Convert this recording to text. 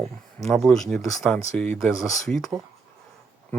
На ближній дистанції йде за світло.